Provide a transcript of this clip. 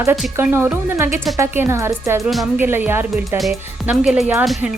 ಆಗ ಚಿಕ್ಕಣ್ಣವರು ಒಂದು ನಗೆ ಚಟಾಕಿಯನ್ನು ಹಾರಿಸ್ತಾ ಇದ್ರು, ನಮಗೆಲ್ಲ ಯಾರು ಬೀಳ್ತಾರೆ, ನಮಗೆಲ್ಲ ಯಾರು ಹೆಣ್ಣು.